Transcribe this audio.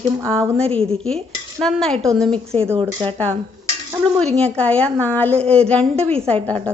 ആവുന്ന രീതിക്ക് നന്നായിട്ടൊന്ന് മിക്സ് ചെയ്ത് കൊടുക്കുക കേട്ടോ. നമ്മൾ മുരിങ്ങക്കായ 2 പീസായിട്ടാട്ടോ.